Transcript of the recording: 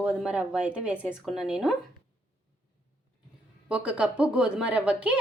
గోధుమ రవ్వ అయితే వేసేసుకున్నా నేను. ఒక కప్పు గోధుమ రవ్వకి